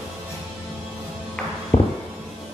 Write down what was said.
(no speech)